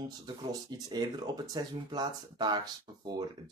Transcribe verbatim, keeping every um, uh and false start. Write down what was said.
De cross iets eerder op het seizoen plaats, daags voor.